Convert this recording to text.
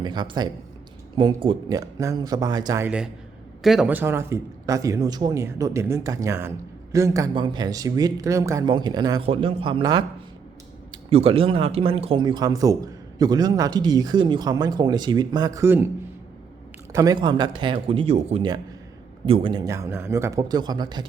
ไหมครับใส่ มงกุฎเนี่ยนั่งสบายใจเลย ก็เลยตอบว่าชาวราศีธนูช่วงนี้โดดเด่นเรื่องการงาน เรื่องการวางแผนชีวิต เริ่มการมองเห็นอนาคตเรื่องความรัก อยู่กับเรื่องราวที่มั่นคงมีความสุข อยู่กับเรื่องราวที่ดีขึ้นมีความมั่นคงในชีวิตมากขึ้น ทำให้ความรักแท้ของคุณที่อยู่คุณเนี่ยอยู่กันอย่างยาวนานมีโอกาสพบเจอความรักแท้